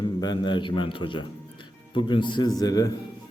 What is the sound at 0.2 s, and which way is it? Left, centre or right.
A man's voice, centre.